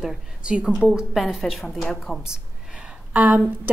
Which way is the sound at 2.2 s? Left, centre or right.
Centre.